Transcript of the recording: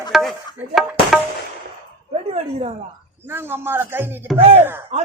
வெடி வெடிக்கிறாங்களா? என்ன உங்க அம்மால கை நீட்டி பேசுற?